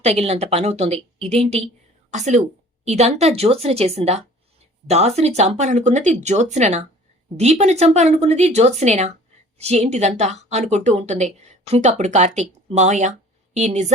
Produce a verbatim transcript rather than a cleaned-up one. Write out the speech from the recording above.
తగిలినంత పనవుతుంది. ఇదేంటి అసలు ఇదంతా జ్యోత్స్న చేసిందా? దాసుని చంపాలనుకున్నది జ్యోత్స్ననా? దీపని చంపాలనుకున్నది జ్యోత్స్నేనా? ఏంటిదంతా అనుకుంటూ ఉంటుంది. ఇంకప్పుడు కార్తీక్, మావయ్య, ఈ నిజ.